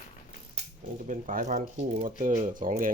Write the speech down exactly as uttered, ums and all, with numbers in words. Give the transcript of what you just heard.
นี่จะเป็นสายพานคู่มอเตอร์สองแรง